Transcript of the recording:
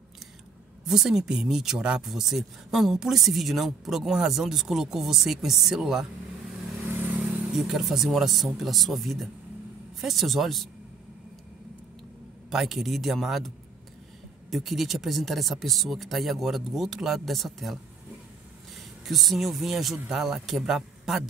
Você me permite orar por você? Não, não pula esse vídeo não. Por alguma razão Deus colocou você aí com esse celular. E eu quero fazer uma oração pela sua vida. Feche seus olhos. Pai querido e amado, eu queria te apresentar essa pessoa que está aí agora do outro lado dessa tela. Que o Senhor venha ajudá-la a quebrar padrões.